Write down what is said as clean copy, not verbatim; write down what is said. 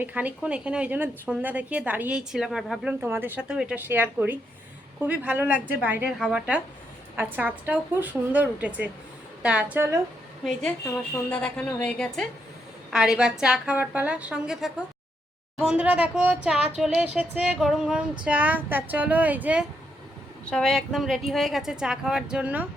আমি খানিকক্ষণ এখানে ওই জন্য সন্ধ্যা দেখিয়ে দাঁড়িয়েই ছিলাম, আর ভাবলাম তোমাদের সাথেও এটা শেয়ার করি। খুবই ভালো লাগছে বাইরের হাওয়াটা, আর চাঁদটাও খুব সুন্দর উঠেছে। তা চলো, এই যে আমার সন্ধ্যা দেখানো হয়ে গেছে, আর এবার চা খাওয়ার পালা, সঙ্গে থাকো। বন্ধুরা দেখো চা চলে এসেছে, গরম গরম চা। তা চলো, এই যে সবাই একদম রেডি হয়ে গেছে চা খাওয়ার জন্য।